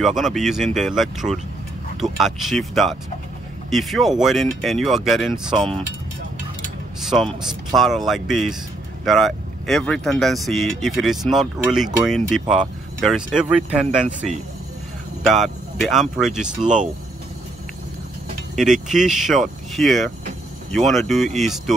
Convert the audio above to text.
You are going to be using the electrode to achieve that. If you are welding and you are getting some splatter like this, there are every tendency, if it is not really going deeper, there is every tendency that the amperage is low. In the key shot here, you want to do is to